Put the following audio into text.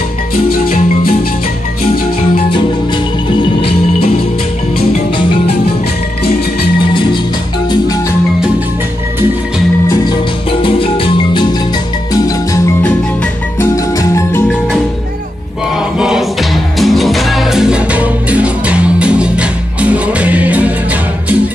Vamos.